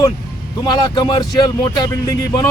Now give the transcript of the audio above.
तुम्हाला कमर्शियल मोठ्या बिल्डिंगी बनव.